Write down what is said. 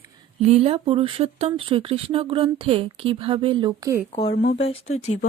লীলা পুরুষোত্তম শ্রীকৃষ্ণ গ্রন্থে কিভাবে লোকে কর্মব্যস্ত জীবন।